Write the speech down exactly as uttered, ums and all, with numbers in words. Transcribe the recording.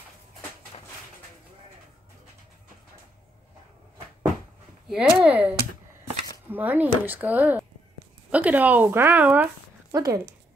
Yeah. Money is good. Look at the whole ground, right? Look at it.